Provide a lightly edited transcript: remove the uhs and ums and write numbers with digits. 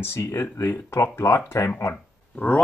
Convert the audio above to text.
See it, the clock light came on.